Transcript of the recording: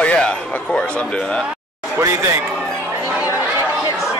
yeah, of course, I'm doing that. What do you think?